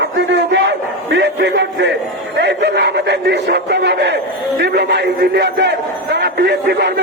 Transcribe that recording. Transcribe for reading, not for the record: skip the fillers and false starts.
উপর বিএসসি করছে। এই জন্য আমাদের নিঃশর্তভাবে ডিপ্লোমা ইঞ্জিনিয়ারদের তারা বিএসসি করবে।